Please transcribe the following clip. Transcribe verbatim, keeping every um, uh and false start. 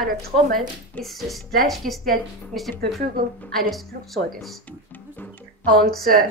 Einer Trommel ist es gleichgestellt mit der Verfügung eines Flugzeuges. Und äh,